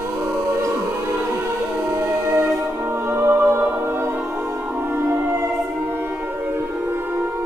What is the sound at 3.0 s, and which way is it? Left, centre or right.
Music, right.